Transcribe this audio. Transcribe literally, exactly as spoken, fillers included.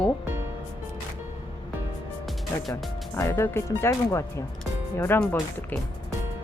여덟. 아, 여덟 개 좀 짧은 것 같아요. 열한 벌 뜰게요.